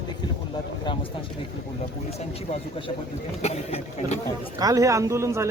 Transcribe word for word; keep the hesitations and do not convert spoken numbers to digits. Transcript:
देखील बोलला, तुम्ही ग्रामस्थांशी देखील बोलला, पोलिसांची बाजू कशा पद्धतीने तुम्हाला इथे या ठिकाणी काय दिसते? काल हे आंदोलन झाले.